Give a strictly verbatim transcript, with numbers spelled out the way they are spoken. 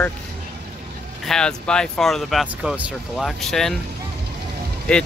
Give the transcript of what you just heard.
Has by far the best coaster collection. It